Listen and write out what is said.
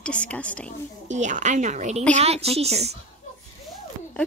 Disgusting. Yeah, I'm not reading that. She's.